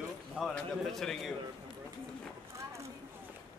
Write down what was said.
Now they're picturing you.